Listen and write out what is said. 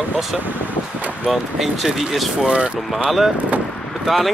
Bankpassen. Want eentje die is voor normale betaling.